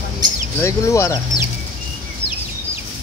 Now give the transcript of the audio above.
Lah iku luar ah.